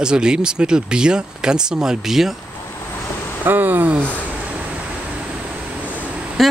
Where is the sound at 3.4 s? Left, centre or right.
Right.